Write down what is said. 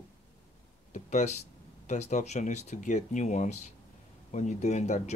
the best option is to get new ones when you're doing that job.